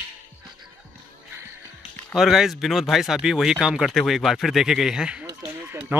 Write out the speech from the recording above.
और गाइस विनोद भाई साहब भी वही काम करते हुए एक बार फिर देखे गए हैं।